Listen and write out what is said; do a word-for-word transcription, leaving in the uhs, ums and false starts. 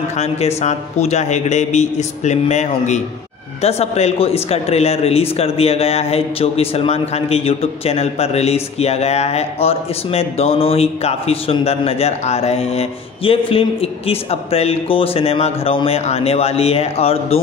खान के साथ पूजा हेगड़े भी इस फिल्म में होंगी। दस अप्रैल को इसका ट्रेलर रिलीज़ कर दिया गया है, जो कि सलमान खान के यूट्यूब चैनल पर रिलीज़ किया गया है और इसमें दोनों ही काफ़ी सुंदर नज़र आ रहे हैं। ये फिल्म इक्कीस अप्रैल को सिनेमा घरों में आने वाली है और।